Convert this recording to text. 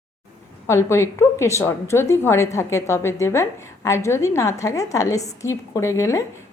অল্প একটু কেশর যদি ঘরে থাকে তবে দেবেন, আর যদি না থাকে তাহলে স্কিপ করে গেলে।